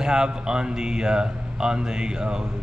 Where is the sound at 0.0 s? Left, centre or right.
Centre.